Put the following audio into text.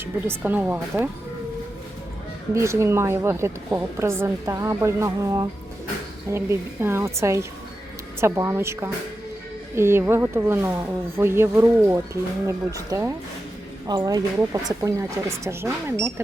Буду сканувати. Більш він має вигляд такого презентабельного, якби ця баночка. І виготовлено в Європі, не будь-де. Але Європа — це поняття розтяжиме, але.